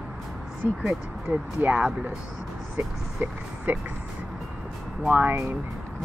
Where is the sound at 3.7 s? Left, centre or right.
Right.